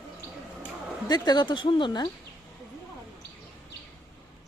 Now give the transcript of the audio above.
দেখতে কত সুন্দর না?